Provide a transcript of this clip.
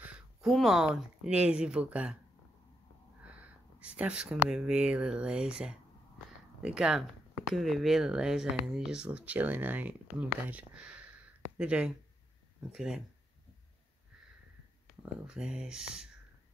Come on, lazy bugger. Staffs can be really lazy. They can. They can be really lazy and they just love chilling out in bed. They do. Look at him. Little face.